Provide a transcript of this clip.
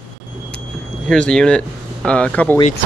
Here's the unit. A couple weeks.